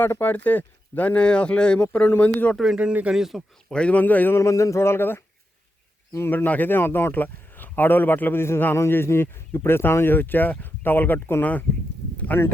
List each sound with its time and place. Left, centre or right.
0.0 s speech: left
2.0 s speech: left
2.7 s speech: centre
3.2 s speech: centre
3.7 s speech: centre
4.4 s a sound: left
6.3 s speech: left
12.1 s a sound: left